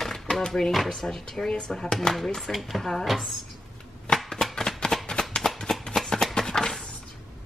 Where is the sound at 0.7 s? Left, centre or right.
Centre.